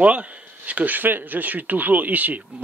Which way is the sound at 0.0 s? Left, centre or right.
Right.